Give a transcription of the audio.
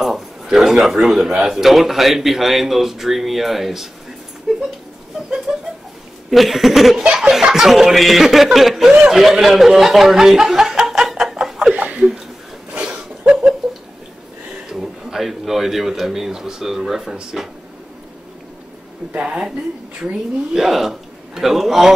Oh. There wasn't enough room in the bathroom. Don't hide behind those dreamy eyes. Tony, do you have an envelope for me? I have no idea what that means. What's that a reference to? Bed? Dreamy? Yeah. Pillow?